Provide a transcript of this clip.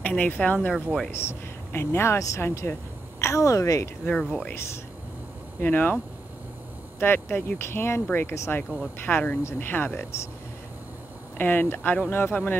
And they found their voice. And now it's time to elevate their voice. You know? That you can break a cycle of patterns and habits. And I don't know if I'm going